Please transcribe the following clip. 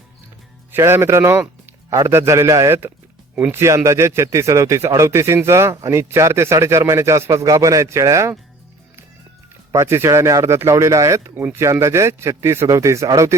शेळ्या मित्रांनो आडदात झालेल्या आहेत. उंची अंदाजे 36, 37, 38 इंच आणि 4 ते 4.5 महिन्याच्या आसपास गाभण आहेत शेळ्या. पाचही शेळ्याने आडदात लावलेल्या आहेत. उंची अंदाजे 36, 37, 38.